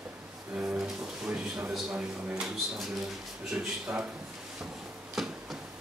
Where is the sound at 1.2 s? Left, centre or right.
Centre.